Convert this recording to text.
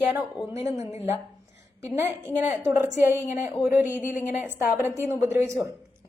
ഒന്നിനും നിന്നില്ല. പിന്നെ ഇങ്ങനെ തുടർച്ചയായി ഇങ്ങനെ ഓരോ രീതിയിൽ ഇങ്ങനെ സ്ഥാപനത്തിൽ നിന്ന് ഉപദ്രവിച്ചു.